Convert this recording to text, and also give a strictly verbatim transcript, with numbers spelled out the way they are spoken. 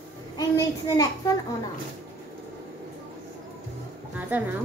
I move to the next one or not? I don't know.